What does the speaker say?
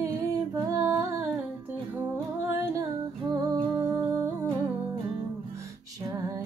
बात हो ना हो। शायद।